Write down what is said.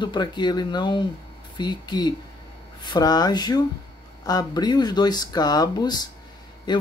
Para que ele não fique frágil. Abri os dois cabos. Eu